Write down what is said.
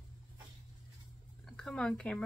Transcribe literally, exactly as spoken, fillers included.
Come on, camera.